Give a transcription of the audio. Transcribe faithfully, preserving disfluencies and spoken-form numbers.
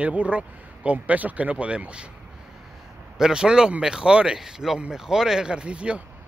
El burro con pesos que no podemos. Pero son los mejores, los mejores ejercicios.